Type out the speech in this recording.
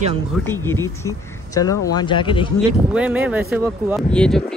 अंगूठी गिरी थी, चलो वहाँ जाके देखेंगे कुएं में। वैसे वो कुआं, ये जो।